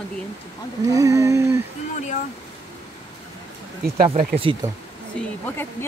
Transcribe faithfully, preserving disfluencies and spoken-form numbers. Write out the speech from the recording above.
Dientes. Y murió. Y está fresquecito. Sí, porque